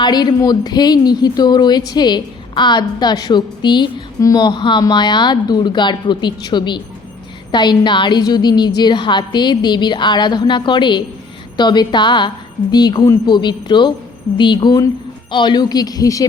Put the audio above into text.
নারীর মধ্যেই নিহিত রয়েছে আদ্যাশক্তি মহামায়া দুর্গার প্রতিচ্ছবি। তাই নারী যদি নিজের হাতে দেবীর আরাধনা করে, তবে তা দ্বিগুণ পবিত্র, দ্বিগুণ অলৌকিক হিসেবে।